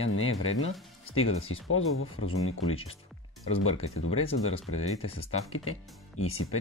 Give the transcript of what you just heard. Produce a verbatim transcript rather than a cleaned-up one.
Не е вредна, стига да се използва в разумни количества. Разбъркайте добре, за да разпределите съставките и изсипете.